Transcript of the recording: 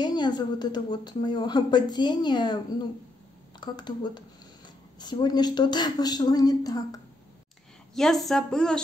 За вот это вот мое падение. Ну, как-то вот сегодня что-то пошло не так. Я забыла,